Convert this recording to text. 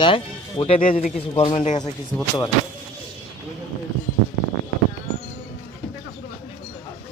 যায়, ওটা দিয়ে যদি কিছু গভর্নমেন্টের কাছে কিছু করতে পারে।